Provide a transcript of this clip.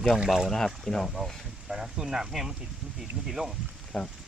ย่องเบานะครับพี่น้อง เบาไปนะสูนน้ำแห้งมันสิลง ครับ